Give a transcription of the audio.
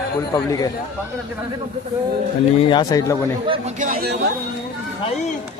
फुल public आहे आणि या साईडला पण आहे.